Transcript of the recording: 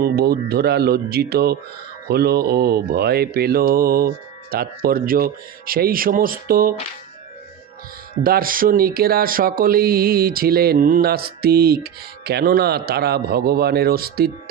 বৌদ্ধরা লজ্জিত হলো ও ভয় পেল। তাৎপর্য, সেই সমস্ত দার্শনিকেরা সকলেই ছিলেন নাস্তিক, কেননা তারা ভগবানের অস্তিত্ব।